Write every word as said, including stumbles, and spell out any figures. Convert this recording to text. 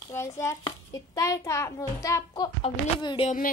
Guys यार इतना ही था, मिलता है आपको अगली वीडियो में।